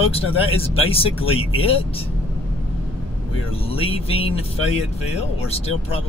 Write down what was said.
Folks, now that is basically it. We are leaving Fayetteville. We're still probably